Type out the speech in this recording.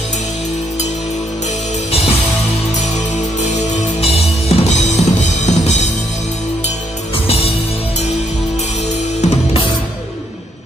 (no speech)